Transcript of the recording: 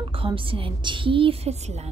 Und kommst in ein tiefes Land.